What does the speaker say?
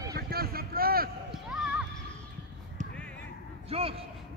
Chacun sa place. Georges.